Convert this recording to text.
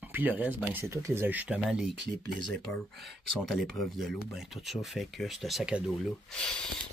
Puis le reste, ben, c'est tous les ajustements, les clips, les zippers qui sont à l'épreuve de l'eau. Ben, tout ça fait que ce sac à dos-là,